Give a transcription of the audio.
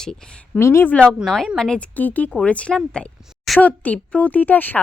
Mini vlog নয়, মানে কি কি করেছিলাম তাই। সত্যি প্রতিটা।